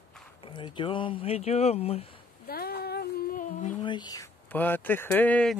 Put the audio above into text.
Идем, идем мы. Домой. Потихеньку.